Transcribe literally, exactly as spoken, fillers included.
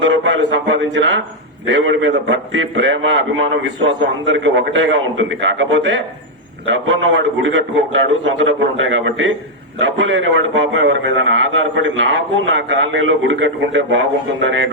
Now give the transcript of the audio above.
రూపాయలు సంపాదించినా దేవుడి మీద భక్తి, ప్రేమ, అభిమానం, విశ్వాసం అందరికీ ఒకటేగా ఉంటుంది. కాకపోతే డబ్బున్నవాడు గుడి కట్టుకుంటాడు, సొంత డబ్బులు ఉంటాయి కాబట్టి. డబ్బు లేని వాడు పాపం ఎవరి మీద ఆధారపడి నాకు నా కాలనీలో గుడి కట్టుకుంటే బాగుంటుందనే.